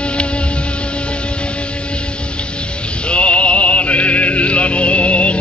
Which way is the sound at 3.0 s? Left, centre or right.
Left.